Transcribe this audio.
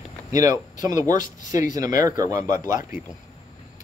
You know, some of the worst cities in America are run by black people.